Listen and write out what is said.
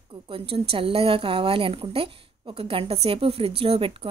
కొంచెం చల్లగా కావాలి అనుకుంటే ఒక గంట సేపు ఫ్రిడ్జ్లో పెట్టుకొని.